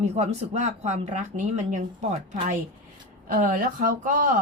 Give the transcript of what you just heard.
มีความรู้สึกว่าความรักนี้มันยังปลอดภัย แล้วเขาก็